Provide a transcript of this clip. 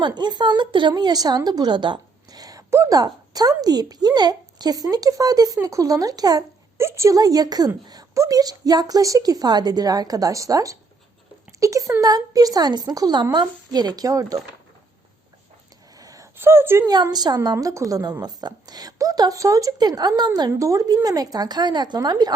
İnsanlık dramı yaşandı burada. Burada tam deyip yine kesinlik ifadesini kullanırken 3 yıla yakın. Bu bir yaklaşık ifadedir arkadaşlar. İkisinden bir tanesini kullanmam gerekiyordu. Sözcüğün yanlış anlamda kullanılması. Burada sözcüklerin anlamlarını doğru bilmemekten kaynaklanan bir